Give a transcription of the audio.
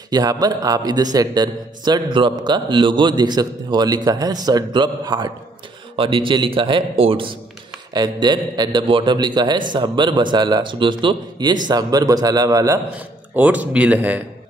यहाँ पर आप in the centre Sundrop का लोगो देख सकते हो और लिखा है सनड्रॉप हार्ट और नीचे लिखा है oats and then at the bottom लिखा है सांबर मसाला। सो दोस्तों, ये सांबर मसाला वाला ओट्स मील है।